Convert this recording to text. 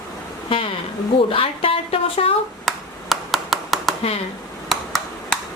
হ্যাঁ, গুড। আরেকটা, আরেকটা বসাও। হ্যাঁ।